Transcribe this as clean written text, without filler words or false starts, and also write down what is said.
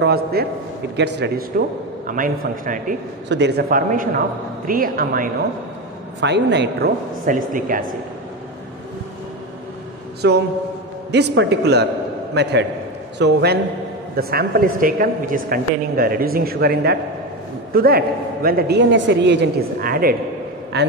Was there, it gets reduced to amine functionality. So there is a formation of 3 amino 5 nitro salicylic acid. So this particular method, so when the sample is taken which is containing the reducing sugar in that, to that when the DNase reagent is added and